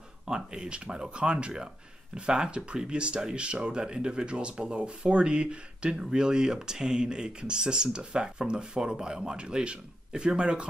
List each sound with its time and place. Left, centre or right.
0.3 s speech: right